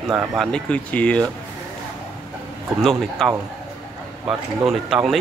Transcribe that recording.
ណាបាទនេះគឺជាគំនូសនៃតង់បាទគំនូសនៃតង់នេះ។